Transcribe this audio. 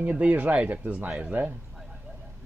Не доїжджають, як ти знаєш, да?